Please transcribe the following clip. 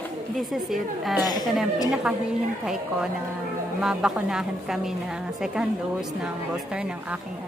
This is it. Ito na yung pinakahihintay ko na mabakunahan kami ng second dose ng booster ng aking